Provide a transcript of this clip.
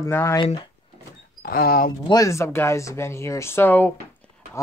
9. What is up, guys? Ben here. So,